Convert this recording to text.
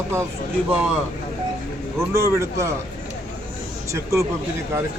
సుఖీభవ రెండో విడత చెక్కులు పంపిణీ కార్యక్రమం.